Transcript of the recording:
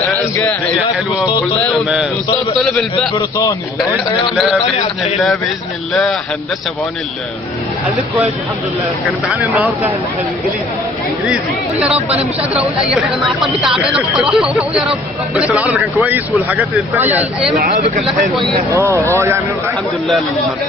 الدنيا حلوة وكله تمام. مستوى الطالب البقى البريطاني. بإذن الله بإذن الله بإذن الله هندسة بعون الله. حليت كويس الحمد لله. كان امتحان النهارده سهل، حلو، إنجليزي. إنجليزي. يا رب أنا مش قادرة أقول اي حاجة، أنا أعصابي تعبانة بصراحة، وهقول يا رب ربنا بس العربي كان كويس والحاجات الثانية. لا، الأيام العربي كان كلها حلو. كويسة. يعني الحمد لله.